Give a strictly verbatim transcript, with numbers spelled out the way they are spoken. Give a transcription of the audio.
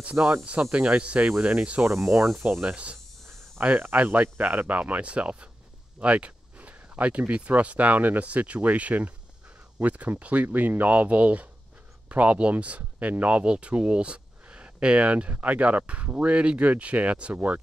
It's not something I say with any sort of mournfulness. I, I like that about myself. Like, I can be thrust down in a situation with completely novel problems and novel tools, and I got a pretty good chance of working.